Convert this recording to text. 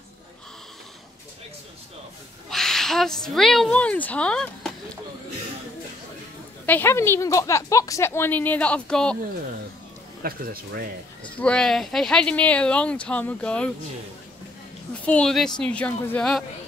Wow, that's real ones, huh? They haven't even got that box set one in here that I've got. No. That's because it's rare. It's rare. They had him here a long time ago. Yeah. Before this new junk was out.